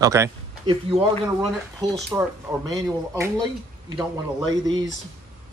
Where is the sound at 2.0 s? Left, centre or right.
Centre.